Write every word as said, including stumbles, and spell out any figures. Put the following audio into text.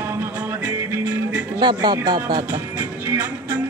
బాబా బాబా.